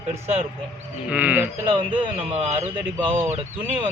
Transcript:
பெருசாக இருக்கும். இந்த இடத்துல வந்து நம்ம 60 அடி பாபாவோட துணி.